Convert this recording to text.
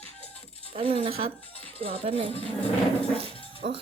แป๊บนึงนะครับ รอแป๊บนึง โอ